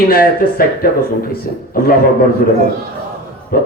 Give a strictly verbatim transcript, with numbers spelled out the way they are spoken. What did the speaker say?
আয়াতে চারটা কসম খাইছেন। আল্লাহু আকবার জোরে বলেন।